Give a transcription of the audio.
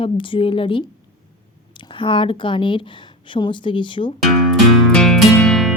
সব জুয়েলারি, হার, কানের সমস্ত কিছু।